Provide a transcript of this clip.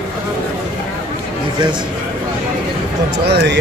Because con soda de